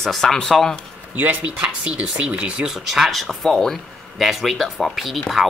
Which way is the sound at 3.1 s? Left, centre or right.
Centre.